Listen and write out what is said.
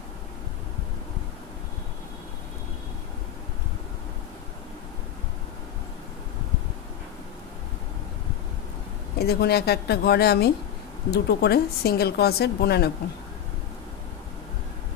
এই দেখুন, এক একটা ঘরে আমি দুটো করে সিঙ্গেল ক্রসেট বুনে নেব।